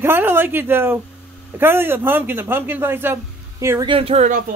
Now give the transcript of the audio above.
Kind of like it though. I kind of like the pumpkin. The pumpkin lights up. Here, we're going to turn it off the